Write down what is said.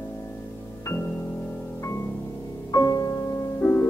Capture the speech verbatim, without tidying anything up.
(no speech)